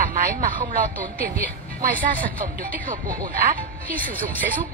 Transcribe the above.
Mái mà không lo tốn tiền điện. Ngoài ra sản phẩm được tích hợp bộ ổn áp, khi sử dụng sẽ giúp.